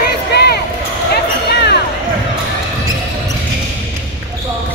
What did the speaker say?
His back. That's a foul.